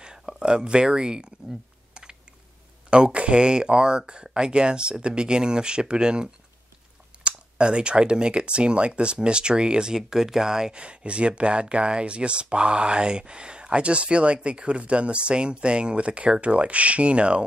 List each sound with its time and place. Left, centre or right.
0.0 s speech: centre
2.9 s speech: right
10.8 s speech: right